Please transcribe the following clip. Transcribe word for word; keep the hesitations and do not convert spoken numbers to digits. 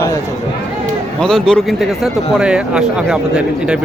মহাজন গরু কিনতে গেছে, তো পরে আস- আমি আপনাদের ইন্টারভিউ।